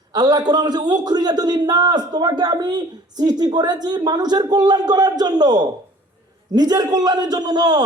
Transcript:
আল্লাহ কোরআন বলছে উখরিজাতুল লিন্নাস, তোমাকে আমি সৃষ্টি করেছি মানুষের কল্যাণ করার জন্য, নিজের কল্যাণের জন্য নয়।